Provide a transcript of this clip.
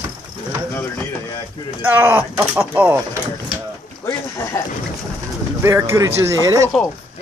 Another Nita, yeah. Cuda just Oh! Look at that. Barracuda just hit it. Oh.